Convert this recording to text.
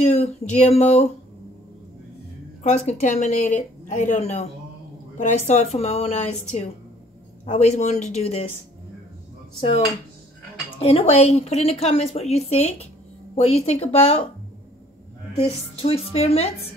GMO, cross-contaminated, I don't know. But I saw it from my own eyes too. I always wanted to do this. So, anyway, put in the comments what you think. What you think about these two experiments.